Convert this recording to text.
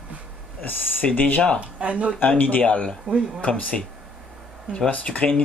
C'est déjà un idéal, Oui, voilà. Comme c'est. Tu vois, si tu crées une